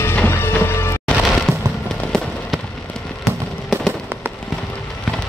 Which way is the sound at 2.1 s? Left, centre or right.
Centre.